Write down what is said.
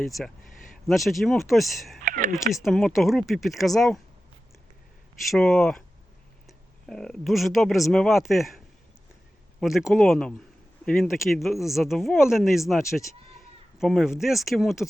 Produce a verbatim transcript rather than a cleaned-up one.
Значить, йому хтось в якійсь там мотогрупі підказав, що е, дуже добре змивати одеколоном. І він такий до- задоволений, значить, помив диски в.